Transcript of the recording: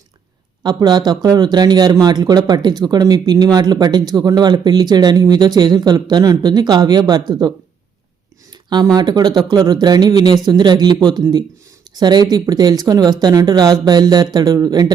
అప్పుడు ఆ తొక్కల రుద్రాణి గారి మాటలు కూడా పట్టించుకోకుండా, మీ పిన్ని మాటలు పట్టించుకోకుండా వాళ్ళ పెళ్లి చేయడానికి మీతో చేతులు కలుపుతాను అంటుంది కావ్య భర్తతో. ఆ మాట కూడా తొక్కల రుద్రాణి వినేస్తుంది, రగిలిపోతుంది. సరే అయితే ఇప్పుడు తెలుసుకొని వస్తానంటూ రాజు బయలుదేరతాడు. వెంటనే.